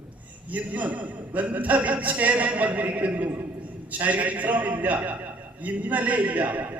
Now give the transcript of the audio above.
ഇന്ന് ബന്ധവിച്ഛേദം വന്നിരിക്കുന്നു. ചരിത്രമില്ല, ഇന്നലെയില്ല.